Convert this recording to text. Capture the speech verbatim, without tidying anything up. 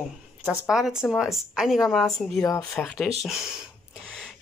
Das Badezimmer ist einigermaßen wieder fertig.